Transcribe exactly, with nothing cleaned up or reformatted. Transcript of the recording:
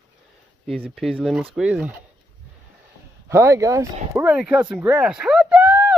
Easy peasy lemon squeezy. All right, guys, we're ready to cut some grass. Hot dog!